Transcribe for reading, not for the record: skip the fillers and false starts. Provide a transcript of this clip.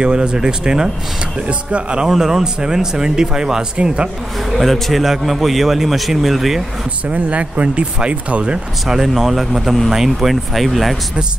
ये वाला ZX-10R, तो इसका अराउंड 775 आस्किंग था, मतलब 6 लाख में आपको ये वाली मशीन मिल रही है। 7,25,000, 9.5 लाख, मतलब 9.5 lakhs।